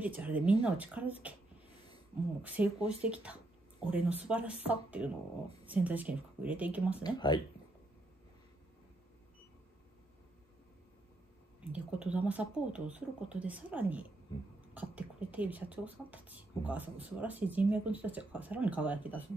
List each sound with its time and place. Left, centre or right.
0.0 s speech: centre
2.4 s speech: centre
7.2 s speech: centre
11.6 s speech: centre